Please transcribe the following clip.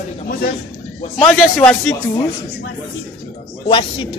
Moses Wasitu. Wasitu.